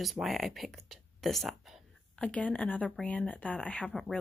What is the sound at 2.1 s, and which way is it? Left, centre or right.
A woman's voice, left.